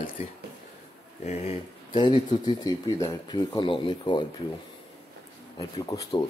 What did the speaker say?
Tè di tutti i tipi, dal più economico al più costoso.